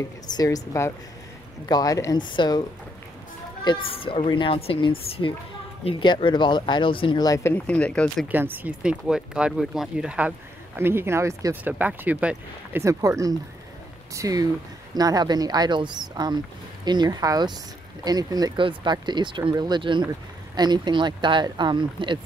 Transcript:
Series about God, and so it's a renouncing means to you get rid of all the idols in your life, anything that goes against you think what God would want you to have. I mean, he can always give stuff back to you, but it's important to not have any idols in your house, anything that goes back to Eastern religion or anything like that.